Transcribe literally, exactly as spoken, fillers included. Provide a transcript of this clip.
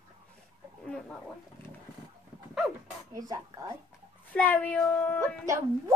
Not that one. Oh, Who's that guy? Flareon. What the?